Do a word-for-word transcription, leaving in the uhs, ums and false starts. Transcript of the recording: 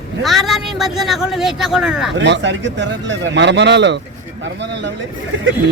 ఆడదాన్ని మేము బతికే నాకు వేస్ట్ కూడా. సరిగ్గా తిరగట్లేదు. మరమరాలు. పరమాణాలు.